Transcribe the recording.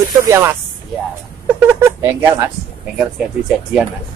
YouTube ya, Mas? Iya. Bengkel, Mas. Bengkel jadi-jadian, Mas.